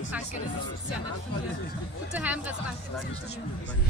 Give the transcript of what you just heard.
Danke, das ist sehr nett von dir. Gute Heimreise, danke fürs Interview.